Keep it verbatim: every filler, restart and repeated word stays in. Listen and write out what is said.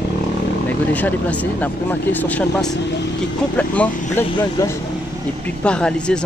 Nèg yo déjà déplacé, n'a remarqué son champ de masse qui est complètement blanc, blanc, blanc et puis paralysé.